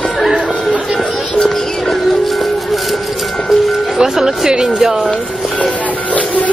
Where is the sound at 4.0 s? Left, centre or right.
Centre.